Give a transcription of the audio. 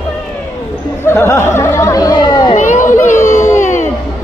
没有脸。